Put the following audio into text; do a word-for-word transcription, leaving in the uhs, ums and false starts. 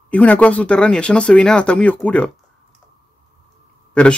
Es una cueva subterránea, ya no se ve nada, está muy oscuro. Pero